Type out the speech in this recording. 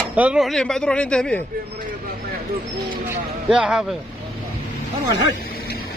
نروح ليه بعد، نروح ليه ندهميه. يا حافظ. أروح الحاج.